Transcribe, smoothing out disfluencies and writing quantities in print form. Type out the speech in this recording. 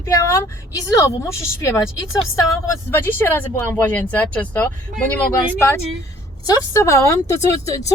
Sypiałam i znowu musisz śpiewać. I co wstałam, chyba z 20 razy byłam w łazience przez to, bo nie mogłam spać. Co wstawałam, to co.